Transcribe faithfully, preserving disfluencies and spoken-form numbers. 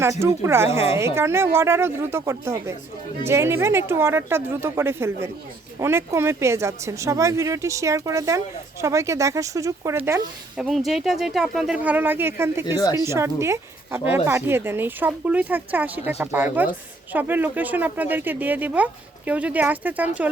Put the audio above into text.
না টুকরা, হ্যাঁ, এই কারণে অর্ডারও দ্রুত করতে হবে। যেই নেবেন একটু অর্ডারটা দ্রুত করে ফেলবেন, অনেক কমে পেয়ে যাচ্ছেন। সবাই ভিডিওটি শেয়ার করে দেন, সবাইকে দেখার সুযোগ করে দেন এবং যেটা যেটা আপনাদের ভালো লাগে এখান থেকে স্ক্রিনশট দিয়ে আপনারা পাঠিয়ে দেন। এই সবগুলোই থাকছে আশি টাকা পার গজ। শপের লোকেশন আপনাদেরকে দিয়ে দিব, কেউ যদি আসতে চান চলে।